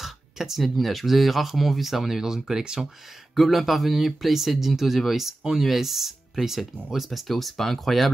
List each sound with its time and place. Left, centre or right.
0.0 s speech: centre
3.3 s speech: centre